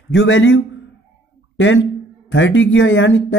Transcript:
जो value tan 30 की है यानी